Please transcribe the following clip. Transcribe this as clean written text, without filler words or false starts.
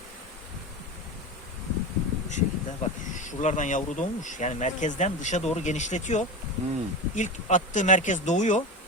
Bu şekilde bak şuralardan yavru doğmuş. Yani merkezden dışa doğru genişletiyor. İlk attığı merkez doğuyor.